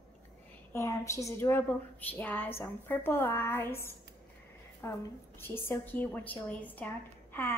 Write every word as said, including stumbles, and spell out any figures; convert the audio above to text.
And she's adorable. She has um, purple eyes. Um, she's so cute when she lays down. Hi.